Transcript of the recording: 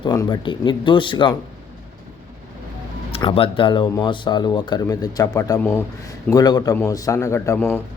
బట్టి నిర్దోషిగా అబద్ధాలు, మోసాలు, ఒకరి మీద చెప్పటము, గులగటము, సనగటము.